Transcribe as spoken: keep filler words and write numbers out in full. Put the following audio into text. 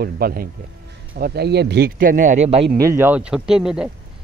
बढ़ेंगे। बताइए भीगते में, अरे भाई मिल जाओ, छुट्टी मिले।